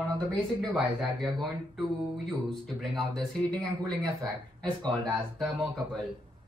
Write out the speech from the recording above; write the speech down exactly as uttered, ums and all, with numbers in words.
One of the basic devices that we are going to use to bring out this heating and cooling effect is called as thermocouple.